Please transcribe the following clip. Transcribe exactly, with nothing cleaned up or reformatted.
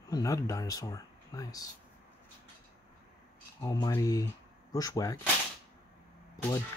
Another dinosaur. Nice. Almighty Bushwhack. Blood.